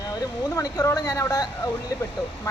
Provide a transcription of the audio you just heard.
ഒരു 3 മണിക്കൂറോളം ഞാൻ അവിടെ ഉള്ളിൽ പെട്ടു.